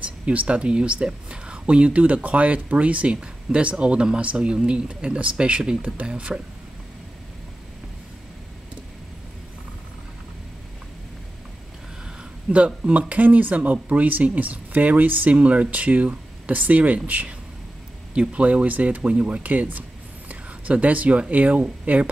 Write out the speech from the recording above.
You start to use them. When you do the quiet breathing, that's all the muscle you need, and especially the diaphragm. The mechanism of breathing is very similar to the syringe. You play with it when you were kids. So that's your air.